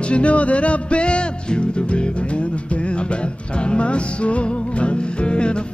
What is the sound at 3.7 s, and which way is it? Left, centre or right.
Music, left.